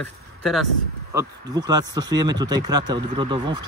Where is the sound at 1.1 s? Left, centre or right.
Centre.